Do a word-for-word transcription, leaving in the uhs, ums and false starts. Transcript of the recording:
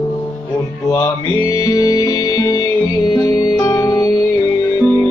Junto a mí.